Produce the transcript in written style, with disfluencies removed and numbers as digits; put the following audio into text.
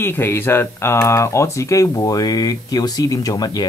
其實啊，我自己會叫 C 點做乜嘢？